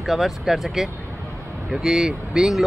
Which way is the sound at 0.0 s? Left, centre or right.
Centre.